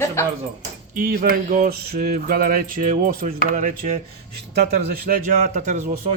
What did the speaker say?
Proszę bardzo. I węgorz w galarecie, łosoś w galarecie, tatar ze śledzia, tatar z łososia.